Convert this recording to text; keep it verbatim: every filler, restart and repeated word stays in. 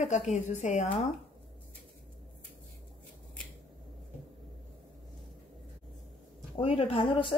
깎게 해주세요. 오이를 반으로 썰.